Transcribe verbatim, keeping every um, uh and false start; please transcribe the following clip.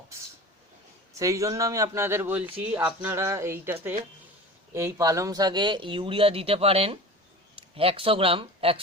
সেই জন্য আমি আপনাদের বলছি, আপনারা এইটাতে এই পালং শাকে ইউরিয়া দিতে পারেন একশো গ্রাম।